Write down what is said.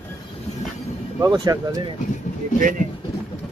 बघू शकता तुम्ही, ही पेन आहे.